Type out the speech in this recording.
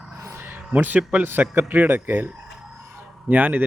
Municipal സെക്രട്ടറിയുടെ കയ്യിൽ ഞാനിതിന്റെ.